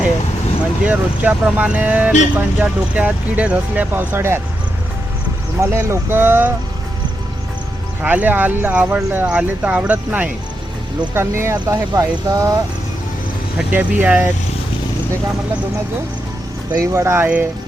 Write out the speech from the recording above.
म्हणजे रोजच्याप्रमाणे लोकांच्या डोक्यात किडे धसल्या पावसाळ्यात. तुम्हाला लोक खाले आले आवडले आले तर आवडत नाही लोकांनी. आता हे पहा, इथं खड्ड्या बी आहेत. इथे काय म्हटलं, डोम्याचे दहीवडा आहे.